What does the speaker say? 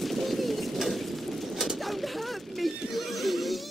Please, don't hurt me, please.